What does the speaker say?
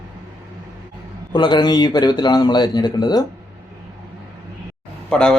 ഉരുളക്കിഴങ്ങ് ഈ പരുവത്തിലാണ് നമ്മൾ അരിഞ്ഞെടുക്കേണ്ടത്.